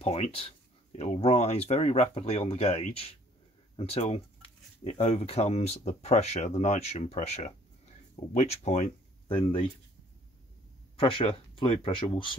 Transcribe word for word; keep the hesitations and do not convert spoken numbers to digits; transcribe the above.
point, it will rise very rapidly on the gauge until it overcomes the pressure, the nitrogen pressure, at which point then the pressure, fluid pressure will